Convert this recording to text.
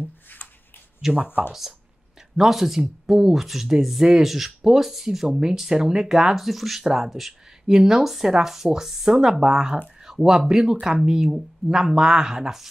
De uma pausa. Nossos impulsos, desejos possivelmente serão negados e frustrados, e não será forçando a barra ou abrindo o caminho na marra, na